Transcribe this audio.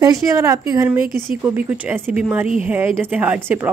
Specially अगर आपके घर में किसी को भी कुछ ऐसी बीमारी है जैसे हार्ट से।